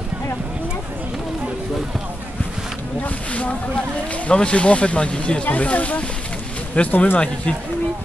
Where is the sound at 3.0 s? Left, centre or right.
Left.